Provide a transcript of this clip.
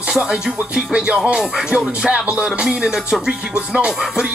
Something you would keep in your home. Yo, the traveler, the meaning of Tariki was known for the